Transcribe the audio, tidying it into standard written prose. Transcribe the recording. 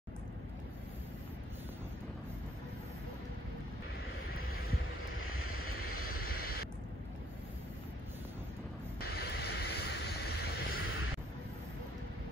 (no speech)